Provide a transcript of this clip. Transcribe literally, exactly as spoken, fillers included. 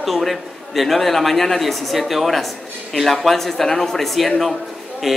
Octubre, de nueve de la mañana a diecisiete horas, en la cual se estarán ofreciendo